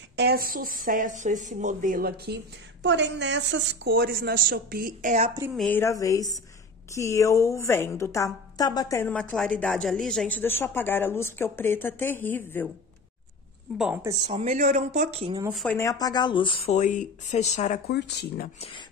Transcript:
É sucesso esse modelo aqui, porém nessas cores na Shopee é a primeira vez que eu vendo, tá? Tá batendo uma claridade ali, gente, deixa eu apagar a luz porque o preto é terrível. Bom, pessoal, melhorou um pouquinho, não foi nem apagar a luz, foi fechar a cortina.